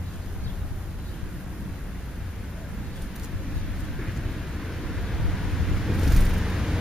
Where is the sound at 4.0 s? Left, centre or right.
Centre.